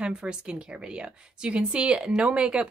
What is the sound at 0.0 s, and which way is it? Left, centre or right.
A woman's voice, centre.